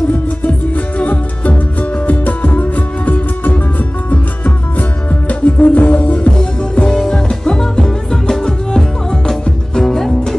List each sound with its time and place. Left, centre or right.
0.5 s music: left; by 10.3 s centre